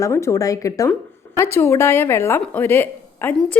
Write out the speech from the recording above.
ചൂടായി കിട്ടും. ആ ചൂടായ വെള്ളം ഒരു 5